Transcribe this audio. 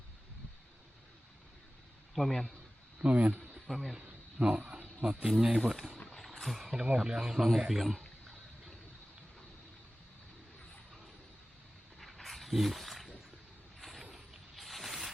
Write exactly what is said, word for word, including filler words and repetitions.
บ่แม่น บ่แม่น บ่แม่น เนาะเนาะตีนใหญ่พด เห็ดละโงกเหลือง ละโงกเหลือง อีก